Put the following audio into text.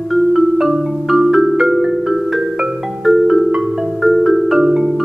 (no speech)